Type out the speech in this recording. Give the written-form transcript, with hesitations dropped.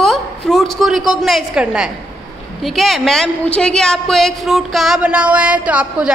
Fruits को recognise करना है, ठीक है। मैम पूछेगी आपको एक फ्रूट कहाँ बना हुआ है, तो आपको।